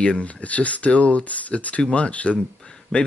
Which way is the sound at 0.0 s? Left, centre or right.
Left.